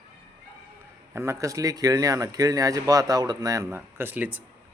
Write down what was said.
यांना कसली खेळणी आणा, खेळणी अजिबात आवडत नाही यांना कसलीच.